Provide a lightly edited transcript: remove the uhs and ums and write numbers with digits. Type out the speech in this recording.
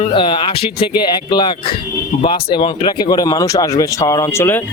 80 থেকে 1 লাখ বাস এবং ট্রাকে করে মানুষ আসবে শহর অঞ্চলে।